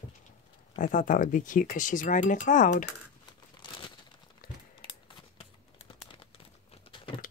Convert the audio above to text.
I thought that would be cute because she's riding a cloud.